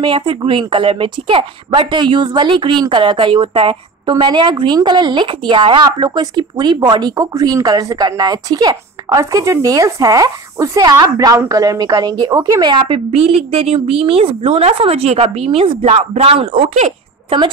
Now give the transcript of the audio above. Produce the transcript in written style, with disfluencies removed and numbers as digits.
में या फिर ग्रीन कलर में, ठीक है। But usually green colour का ही होता है। तो मैंने यहाँ ग्रीन कलर लिख दिया है, आप लोग को इसकी पूरी बॉडी को ग्रीन कलर से करना है, ठीक है। और इसके जो नेल्स है उसे आप ब्राउन कलर में करेंगे। ओके, मैं यहाँ पे बी लिख दे रही हूँ। B means blue ना समझिएगा, B means brown. Okay, समझ।